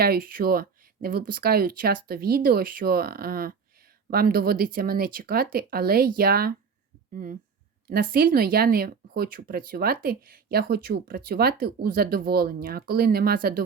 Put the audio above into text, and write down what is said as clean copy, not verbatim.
Що не випускаю часто відео, що вам доводиться мене чекати, але я насильно я не хочу працювати, я хочу працювати у задоволення. А коли нема задоволення,